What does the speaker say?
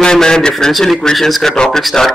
मैंने differential equations का topic start.